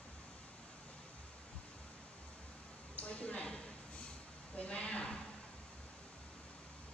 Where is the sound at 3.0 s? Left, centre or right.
Left.